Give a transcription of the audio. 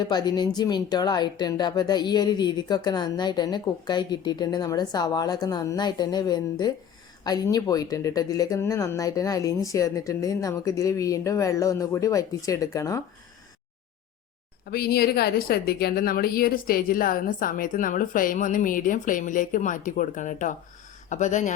15 മിനിറ്റോളം ആയിട്ടുണ്ട്. അപ്പോൾ ഇതാ ഈ ഒരു രീതിക്കൊക്കെ നന്നായിട്ട് തന്നെ കുക്കായി കിട്ടിയിട്ടുണ്ട്. നമ്മുടെ സവാള ഒക്കെ നന്നായിട്ട് തന്നെ വെന്ത് അലിഞ്ഞു പോയിട്ടുണ്ട് കേട്ടോ. ഇതിലേക്ക് തന്നെ നന്നായിട്ട് തന്നെ അലിഞ്ഞ് ചേർന്നിട്ടുണ്ട്. നമുക്കിതിൽ വീണ്ടും വെള്ളം ഒന്നുകൂടി വറ്റിച്ചെടുക്കണം. അപ്പോൾ ഇനി ഒരു കാര്യം ശ്രദ്ധിക്കേണ്ടത്, നമ്മൾ ഈ ഒരു സ്റ്റേജിലാകുന്ന സമയത്ത് നമ്മൾ ഫ്ലെയിം ഒന്ന് മീഡിയം ഫ്ലെയിമിലേക്ക് മാറ്റി കൊടുക്കണം കേട്ടോ. അപ്പോൾ അതാ ഞാൻ